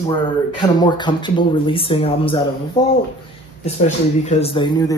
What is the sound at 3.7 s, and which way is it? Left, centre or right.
Speech, left.